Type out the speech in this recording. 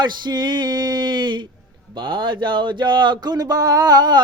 বাঁশি বাজাও যখন।